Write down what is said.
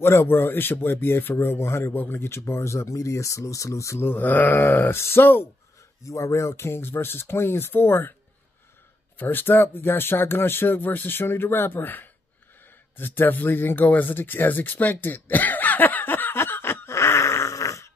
What up, world? It's your boy BA For Real 100. Welcome to Get Your Bars Up Media. Salute, salute, salute. So, URL Kings versus Queens 4. First up, we got Shotgun Suge versus Shuni the Rapper. This definitely didn't go as expected.